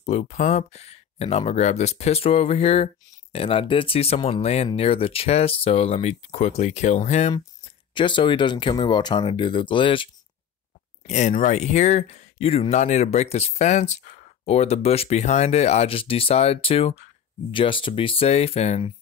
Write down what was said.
Blue pump, and I'm gonna grab this pistol over here. And I did see someone land near the chest, so let me quickly kill him, just so he doesn't kill me while trying to do the glitch. And right here, you do not need to break this fence or the bush behind it. I just decided to, just to be safe and